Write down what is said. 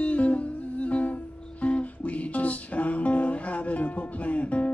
We just found a habitable planet.